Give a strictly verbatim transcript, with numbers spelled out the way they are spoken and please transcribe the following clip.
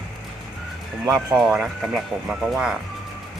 ผมว่าพอนะสำหรับผมมาเพราะว่า